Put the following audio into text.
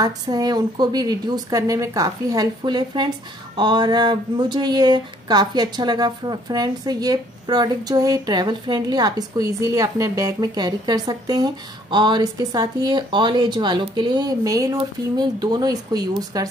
हैं उनको भी रिड्यूस करने में काफ़ी हेल्पफुल है फ्रेंड्स। और मुझे ये काफ़ी अच्छा लगा फ्रेंड्स। ये प्रोडक्ट जो है ट्रैवल फ्रेंडली, आप इसको इजीली अपने बैग में कैरी कर सकते हैं। और इसके साथ ही ये ऑल एज वालों के लिए, मेल और फीमेल दोनों इसको यूज़ कर।